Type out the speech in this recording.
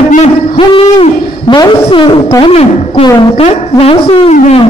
Mặt hôm nay với sự có mặt của các giáo sư nhà.